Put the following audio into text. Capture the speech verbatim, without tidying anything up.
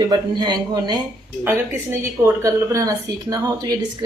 Button hang होने। अगर किसी ने ये कोट कलर बनाना सीखना हो तो ये।